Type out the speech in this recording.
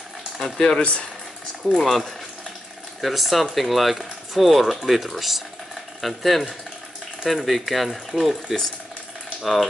And there is coolant, there is something like 4 liters. And then we can look this our.